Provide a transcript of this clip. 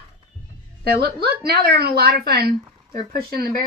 They look, now they're having a lot of fun. They're pushing the barrel.